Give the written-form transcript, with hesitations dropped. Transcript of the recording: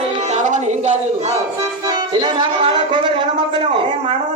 ಈ ಕಾಲಮಾನ ಹಿಂಗಾದಿದು. ಇಲ್ಲ, ಮ್ಯಾಗ ಮಾಡಕ್ ಹೋಗ್ಬೇಡಿ ಹೆಣ್ಮಕ್ಳು ನೀವು. ಏ ಮಾಡೋದು.